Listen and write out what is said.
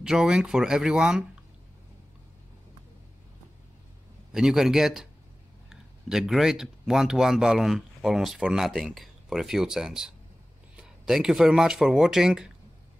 Drawing for everyone, and you can get the great 1-to-1 balloon almost for nothing, for a few cents. Thank you very much for watching.